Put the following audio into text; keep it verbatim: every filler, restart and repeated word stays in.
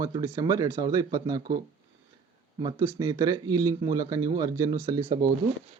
ಮೂವತ್ತು ಡಿಸೆಂಬರ್ ಎರಡು ಸಾವಿರದ ಇಪ್ಪತ್ತ್ನಾಲ್ಕು. ಮತ್ತು ಸ್ನೇಹಿತರೆ, ಈ ಲಿಂಕ್ ಮೂಲಕ ನೀವು ಅರ್ಜಿಯನ್ನು ಸಲ್ಲಿಸಬಹುದು.